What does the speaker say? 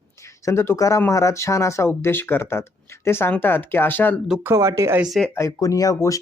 संत तुकाराम महाराज छान असा उपदेश करतात. ते सांगतात की अशा दुःख वाटे ऐसे ऐकून या गोष्ट.